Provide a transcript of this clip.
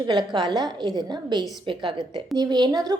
ಕಾಲ ಇದನ್ನು ಬೇಯಿಸಬೇಕಾಗುತ್ತೆ. ನೀವೇನಾದರೂ.